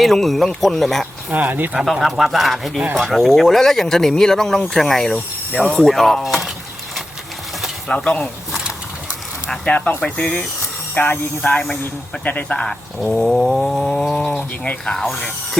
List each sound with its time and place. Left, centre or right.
0.0 s speech: centre
1.3 s speech: right
1.7 s speech: centre
7.9 s speech: centre
9.6 s speech: centre
10.9 s speech: left
13.1 s speech: centre